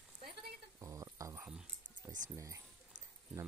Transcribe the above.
और अब हम इसमें।